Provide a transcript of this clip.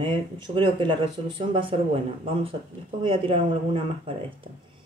Yo creo que la resolución va a ser buena. Después voy a tirar alguna más para esta.